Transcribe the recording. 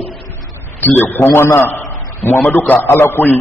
Tile kɔngɔna Muhamadu ka Ala ko in.